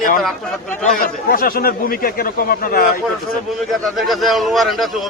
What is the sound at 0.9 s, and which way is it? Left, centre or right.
Speech, left.